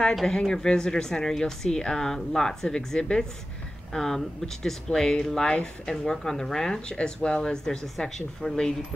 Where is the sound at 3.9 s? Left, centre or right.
Centre.